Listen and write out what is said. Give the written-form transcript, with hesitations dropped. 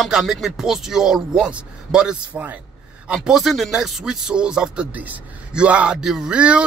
Can make me post you all once, but it's fine. I'm posting the next Sweet Souls after this. You are the real.